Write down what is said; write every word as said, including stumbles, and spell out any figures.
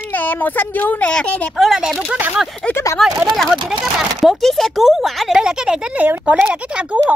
Nè, màu xanh dương nè, xe đẹp ơi là đẹp luôn các bạn ơi. Ê, các bạn ơi, ở đây là hộp gì đây các bạn? Một chiếc xe cứu hỏa này, đây là cái đèn tín hiệu, còn đây là cái thang cứu hộ.